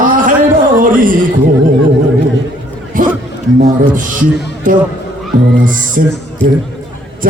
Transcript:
날 버리고 말없이 떠났을 때.